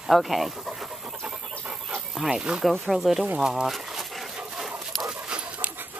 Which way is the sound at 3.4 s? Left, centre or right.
Centre.